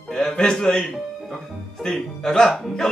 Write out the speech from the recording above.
Ja, bedst ud af en. Okay. Sten, er du klar? Kom.